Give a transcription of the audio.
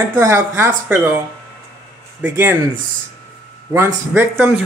Mental health hospital begins once victims.